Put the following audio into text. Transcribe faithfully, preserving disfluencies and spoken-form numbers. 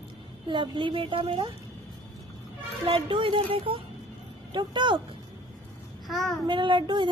Lovely बेटा मेरा लड्डू इधर देखो, टुक टुक। हाँ। मेरा लड्डू इधर।